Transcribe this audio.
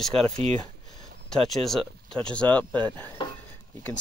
Just got a few touches up, but you can